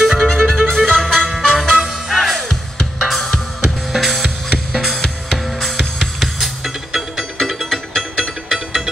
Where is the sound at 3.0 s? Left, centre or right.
Centre.